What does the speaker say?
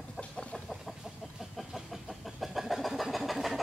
(no speech)